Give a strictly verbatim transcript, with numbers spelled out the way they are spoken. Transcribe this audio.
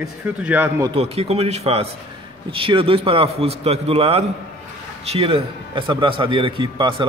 Esse filtro de ar do motor aqui, como a gente faz? A gente tira dois parafusos que estão aqui do lado, tira essa braçadeira aqui, passa ela.